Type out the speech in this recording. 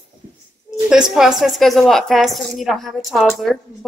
This process goes a lot faster when you don't have a toddler.